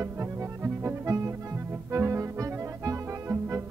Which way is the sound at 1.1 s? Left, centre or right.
Right.